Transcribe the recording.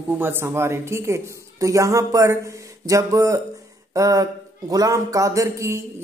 हुकूमत संभालें, ठीक है। तो यहाँ पर जब गुलाम कादिर की।